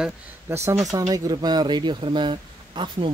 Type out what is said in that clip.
र समसामयिक रूपमा रेडियोहरूमा आफ्नो।